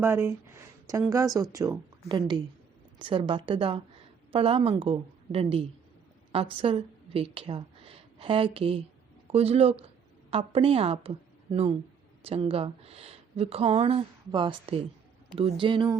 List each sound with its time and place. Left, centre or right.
0.0 s a woman's voice: centre
12.2 s speech: right